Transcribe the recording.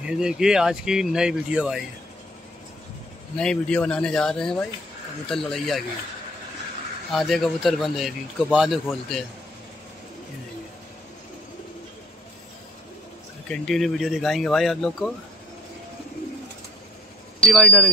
ये देखिए आज की नई वीडियो भाई, नई वीडियो बनाने जा रहे हैं भाई कबूतर लड़ैया की। आधे कबूतर बंद है अभी, उसको बाद में खोलते हैं। ये देखिए कंटिन्यू वीडियो दिखाएंगे भाई आप लोग को। भाई डर।